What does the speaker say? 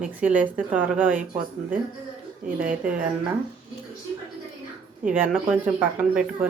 మిక్సీలో వేస్తే త్వరగా అయిపోతుంది. ఇదైతే వెన్న. ఈ వెన్న కొంచెం పక్కన పెట్టుకొని.